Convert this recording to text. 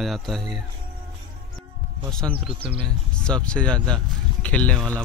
जाता है। वसंत ऋतु में सबसे ज़्यादा खिलने वाला।